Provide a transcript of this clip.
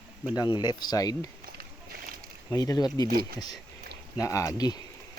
Bandang left side. May-ada liwat didi naagi.